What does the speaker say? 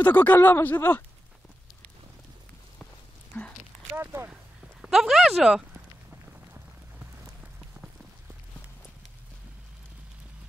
Το κοκαλό μας εδώ. Το βγάζω.